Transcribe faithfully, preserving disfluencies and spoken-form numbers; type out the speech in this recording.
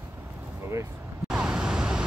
Lo ves.